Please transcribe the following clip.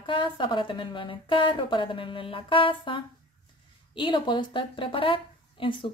Casa, para tenerlo en el carro, para tenerlo en la casa. Y lo puede usted preparar en su